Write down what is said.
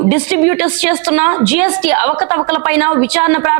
Distributors చేస్తున్న GST అవకతవకలపైన విచారణ.